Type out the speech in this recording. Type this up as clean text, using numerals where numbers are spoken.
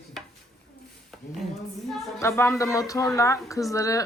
Babam da motorla kızları.